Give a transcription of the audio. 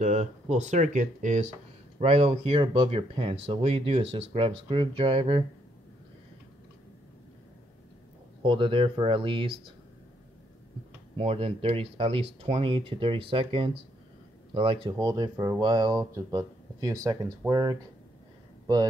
The little circuit is right over here above your pin. So what you do is just grab a screwdriver, hold it there for at least more than 30, at least 20 to 30 seconds. I like to hold it for a while, just but a few seconds work. But